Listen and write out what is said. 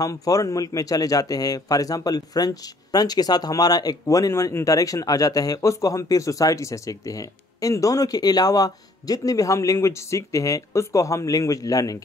हम फ़ॉरेन मुल्क में चले जाते हैं, फॉर एग्ज़ाम्पल फ्रेंच के साथ हमारा एक one in one interaction आ जाता है, उसको हम फिर सोसाइटी से सीखते हैं। इन दोनों के अलावा जितनी भी हम लैंग्वेज सीखते हैं, उसको हम लैंग्वेज लर्निंग।